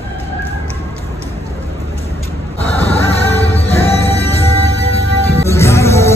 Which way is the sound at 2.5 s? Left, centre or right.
Left.